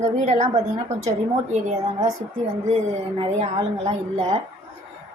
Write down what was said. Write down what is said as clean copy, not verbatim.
எங்கள் வீடெல்லாம் பார்த்திங்கன்னா கொஞ்சம் ரிமோட் ஏரியா தாங்க. சுற்றி வந்து நிறைய ஆளுங்கள்லாம் இல்லை.